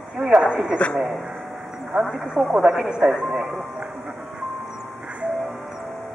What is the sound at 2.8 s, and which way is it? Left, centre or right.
Speech, centre.